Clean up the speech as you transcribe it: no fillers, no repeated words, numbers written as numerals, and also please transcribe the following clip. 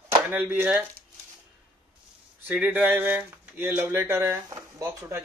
Panel भी है, CD drive है, ये लव लेटर है, बॉक्स उठा।